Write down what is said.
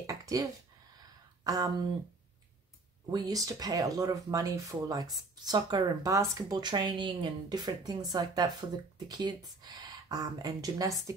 Active. We used to pay a lot of money for like soccer and basketball training and different things like that for the kids, and gymnastics.